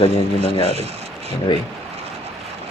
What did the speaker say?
Ganyan yung nangyari. Anyway.